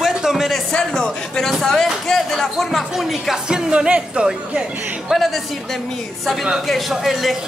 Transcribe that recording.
Merecerlo, pero ¿sabés qué? De la forma única, siendo honesto. ¿Y qué van a decir de mí sabiendo que yo elegí?